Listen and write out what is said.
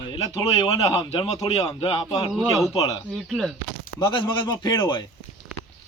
એટલે થોડું એવાને સમજણમાં થોડી સમજણ આપણે હરખું કહેવું પડે. એટલે મગજમાં ફેડ હોય.